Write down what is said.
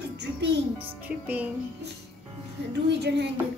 It's dripping. It's dripping. Do with your hand.